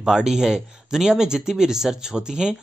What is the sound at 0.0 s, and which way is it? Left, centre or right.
Speech, centre.